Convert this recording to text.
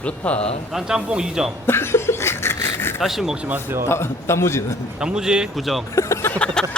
그렇다. 난 짬뽕 2점. 다시 먹지 마세요. 단무지는? 단무지 9점.